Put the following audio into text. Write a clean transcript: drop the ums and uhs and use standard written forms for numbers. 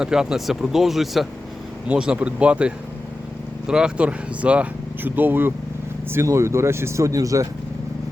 П'ятниця продовжується. Можна придбати трактор за чудовою ціною. До речі, сьогодні вже.